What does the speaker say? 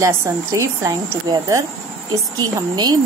Lesson 3 flying together, इसकी हमने।